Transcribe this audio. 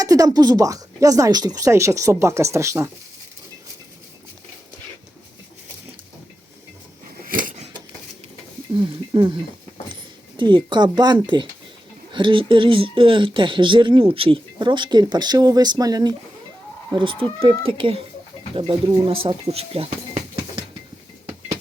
Ти дам по зубах. Я знаю, що ти кусаєш, як собака страшна. Ти кабан ти, жирнючий. Рожки паршиво висмаляні. Ростуть пиптики. Треба другу насадку чіпляти.